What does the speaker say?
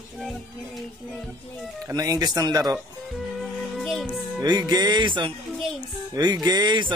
Play, play, play, play. Anong English ng laro? Games. Uy, games. Games. Uy, games.